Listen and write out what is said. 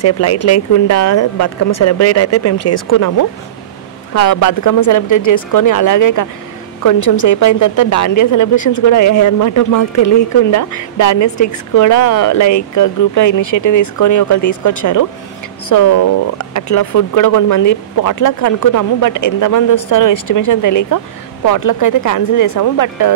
సేపు లైట్ లేకుండా బతుకమ్మ సెలబ్రేట్ అయితే మేము చేసుకున్నాము. బతుకమ్మ సెలబ్రేట్ చేసుకొని అలాగే కొంచెం సేపు అయిన తర్వాత దాండియా సెలబ్రేషన్స్ కూడా అయ్యాయి అనమాట. మాకు తెలియకుండా దాండియా స్టిక్స్ కూడా లైక్ గ్రూప్లో ఇనిషియేటివ్ తీసుకొని ఒకరు తీసుకొచ్చారు. సో అట్లా ఫుడ్ కూడా కొంతమంది పాట్లక్ అనుకున్నాము, బట్ ఎంతమంది వస్తారో ఎస్టిమేషన్ తెలియక పాట్లక్ అయితే క్యాన్సిల్ చేసాము. బట్